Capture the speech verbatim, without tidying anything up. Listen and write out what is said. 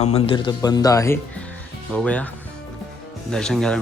मंदिर तर बंद आहे, बघूया दर्शन घ्यायला.